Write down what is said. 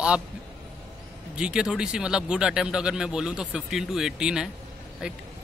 आप जीके थोड़ी सी मतलब गुड अटेम्प्ट अगर मैं बोलूँ तो 15 to 18 है, राइट।